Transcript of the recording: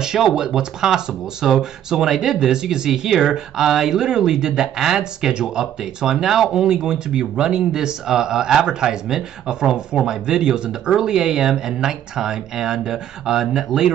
Show what's possible. So when I did this, you can see here, I literally did the ad schedule update. So I'm now only going to be running this advertisement for my videos in the early AM and nighttime, and later.